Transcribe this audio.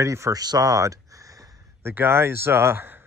Ready for sod. The guys